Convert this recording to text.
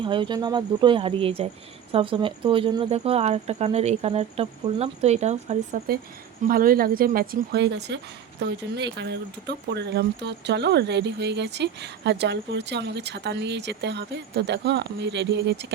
হয়, ওই জন্য আমার দুটোই হারিয়ে যায় সবসময়। তো ওই জন্য দেখো আর একটা কানের, এই কানেরটা পরলাম, তো এটাও শাড়ির সাথে ভালোই লাগছে, ম্যাচিং হয়ে গেছে। তো ওই জন্য এই কানের দুটো পরে নিলাম। তো চলো রেডি হয়ে গেছি, আর জল পড়ছে, আমাকে ছাতা নিয়েই যেতে হবে। তো দেখো আমি রেডি হয়ে গেছি।